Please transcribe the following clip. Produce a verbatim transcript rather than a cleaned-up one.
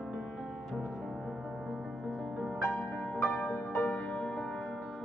(no speech)